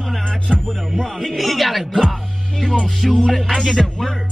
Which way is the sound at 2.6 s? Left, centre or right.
Left.